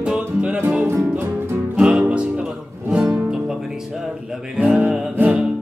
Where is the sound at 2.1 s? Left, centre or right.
Centre.